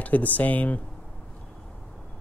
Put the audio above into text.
The same.